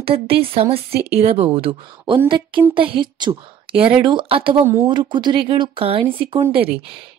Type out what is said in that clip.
ಅಂಥದ್ದೇ ಸಮಸ್ಯೆ ಇರಬಹುದು. ಒಂದಕ್ಕಿಂತ ಹೆಚ್ಚು 2 ಅಥವಾ 3 ಕುದುರೆಗಳು ಕಾಣಿಸಿಕೊಂಡರೆ.